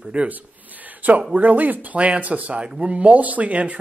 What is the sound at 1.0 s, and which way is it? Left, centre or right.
A woman's voice, right.